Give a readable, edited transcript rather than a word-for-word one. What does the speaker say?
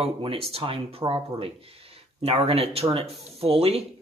When it's timed properly. Now we're going to turn it fully.